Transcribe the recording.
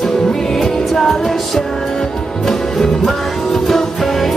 มีเธอและฉัน มันก็เป็น